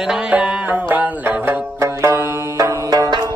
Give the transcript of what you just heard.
や我福井。